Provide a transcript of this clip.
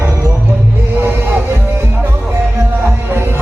คนดี น้องแกงอะไร